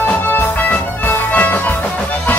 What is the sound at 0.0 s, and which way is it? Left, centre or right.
Music, left.